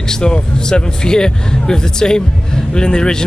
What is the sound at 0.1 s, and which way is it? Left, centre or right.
Speech, centre.